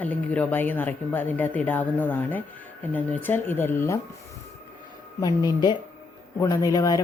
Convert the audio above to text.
അല്ലെങ്കിൽ grow bag നിറയ്ക്കുമ്പോൾ അതിന്റെ അകത്ത് ഇടാവുന്നതാണ്. എന്നാന്ന് വെച്ചാൽ ഇതെല്ലാം മണ്ണിന്റെ ഗുണനിലവാരം.